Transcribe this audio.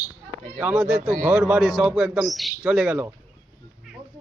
আমাদের তো ঘর বাড়ি সব একদম চলে গেল।